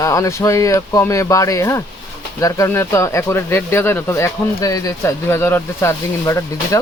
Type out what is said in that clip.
অনেক সময় কমে বাড়ে, হ্যাঁ, যার কারণে তো অ্যাকুরেট রেট দেওয়া যায় না। তবে এখন যে 2000 ওয়াট যে charging inverter digital.